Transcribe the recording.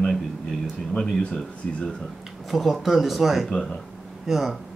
Knife you're using? Why don't you use a scissors? Huh? Forgotten, that's why. Paper, huh? Yeah.